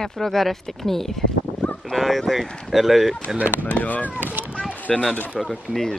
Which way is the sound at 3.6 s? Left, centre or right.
Left.